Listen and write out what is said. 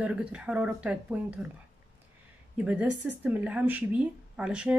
درجة الحرارة بتاعت 0.4. يبقى ده ال system اللي همشي بيه علشان.